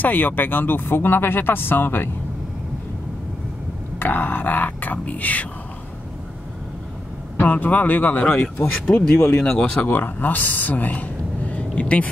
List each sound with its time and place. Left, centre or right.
0.0 s speech: left
4.0 s speech: left
7.3 s speech: left
9.0 s speech: centre
9.8 s speech: left